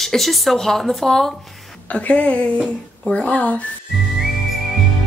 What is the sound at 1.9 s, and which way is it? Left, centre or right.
A woman's voice, left.